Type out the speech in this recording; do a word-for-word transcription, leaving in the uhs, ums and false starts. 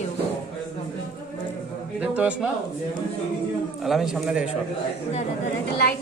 দেখতে পাস না? আলামিন সামনে থেকে সর। দাঁড়া দাঁড়া, একটা লাইট।